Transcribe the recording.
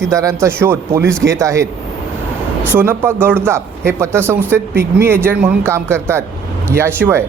साथीदारांचा शोध पोलीस घेत आहेत. सोनप्पा गौडदाप हे पतसंस्थेत पिग्मी एजंट म्हणून काम करतात. याशिवाय.